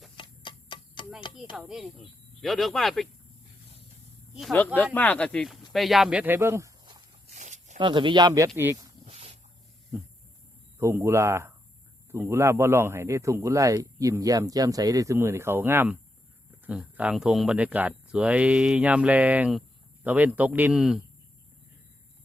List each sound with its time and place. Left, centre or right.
0.2 s tick-tock: centre
1.5 s speech: centre
4.4 s speech: centre
7.3 s zipper: right
8.5 s speech: centre
9.0 s a sound: right
10.8 s speech: centre